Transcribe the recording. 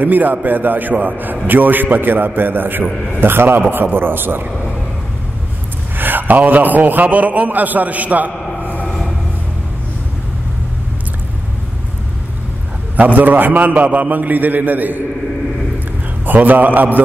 ګرمي را پیدا شوه، جوش پکې را پیدا شو، د خرابو خبرو اثر. او د ښو خبرو هم اثر شته. عبدالرحمن بابا منګ لیدلی نه دی، خو دا عبد.